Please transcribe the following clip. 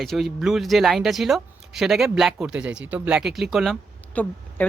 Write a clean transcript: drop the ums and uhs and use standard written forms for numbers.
ওই ব্লুর যে লাইনটা ছিল সেটাকে ব্ল্যাক করতে চাইছি, তো ব্ল্যাকে ক্লিক করলাম। তো।